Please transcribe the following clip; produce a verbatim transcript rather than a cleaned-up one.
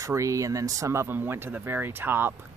Tree, and then some of them went to the very top.